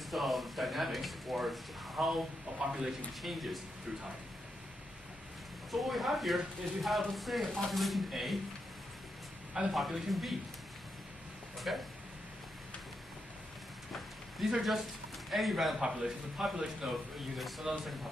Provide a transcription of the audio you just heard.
Dynamics, or how a population changes through time. So what we have here is we have, let's say, a population A and a population B. Okay? These are just any random populations, a population of units, another second population.